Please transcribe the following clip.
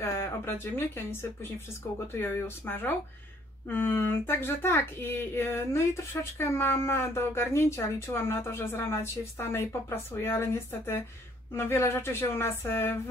obrać ziemniaki, oni sobie później wszystko ugotują i usmażą. Także tak, no i troszeczkę mam do ogarnięcia. Liczyłam na to, że z rana dzisiaj wstanę i poprasuję, ale niestety no wiele rzeczy się u nas w